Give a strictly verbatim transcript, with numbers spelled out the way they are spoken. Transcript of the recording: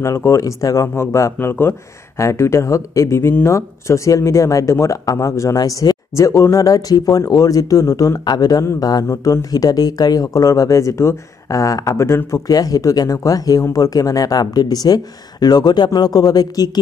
আপোনালোকৰ ইনষ্টাগ্ৰাম হওক বা আপোনালোকৰ টুইটাৰ হওক, এই বিভিন্ন ছ'চিয়েল মিডিয়াৰ মাধ্যমত আমাক জনাইছে যে অৰুণোদয় থ্ৰী পইণ্ট অ'ৰ যিটো নতুন আবেদন বা নতুন হিতাধিকাৰীসকলৰ বাবে যিটো আবেদন প্ৰক্ৰিয়া, সেইটো কেনেকুৱা, সেই সম্পৰ্কে মানে এটা আপডেট দিছে। লগতে আপোনালোকৰ বাবে কি কি।